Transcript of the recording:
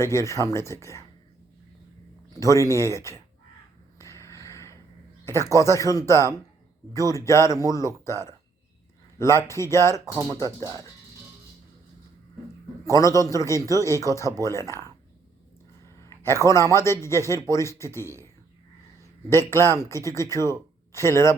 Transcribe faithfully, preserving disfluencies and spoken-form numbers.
কলেজের সামনে থেকে ধরে নিয়ে গেছে। একটা কথা শুনতাম, জোর যার মুল্লুক তার, লাঠি যার ক্ষমতা তার। গণতন্ত্র কিন্তু এই কথা বলে না। এখন আমাদের দেশের পরিস্থিতি দেখলাম, কিছু কিছু ছেলেরা।